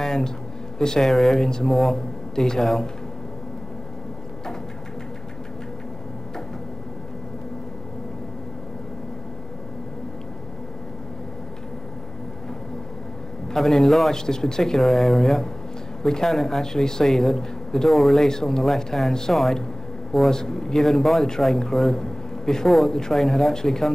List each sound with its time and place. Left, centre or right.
0.0 s a sound: centre
0.7 s a man's voice: centre
13.5 s a man's voice: centre
14.8 s a man's voice: centre
17.8 s speech: centre
18.2 s a man's voice: centre
22.0 s a sound: centre
22.8 s a man's voice: centre